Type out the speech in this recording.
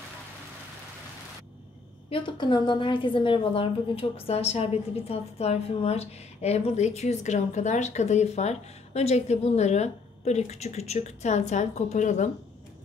YouTube kanalımdan herkese merhabalar. Bugün çok güzel şerbetli bir tatlı tarifim var. Burada 200 gram kadar kadayıf var. Öncelikle bunları böyle küçük küçük tel tel koparalım.